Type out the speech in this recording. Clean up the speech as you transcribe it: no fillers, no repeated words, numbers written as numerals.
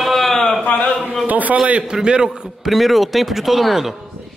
Então fala aí, primeiro o tempo de todo mundo.